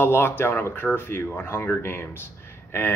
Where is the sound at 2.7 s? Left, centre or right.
Left.